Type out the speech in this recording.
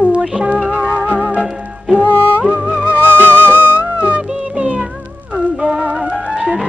上，我的良人是。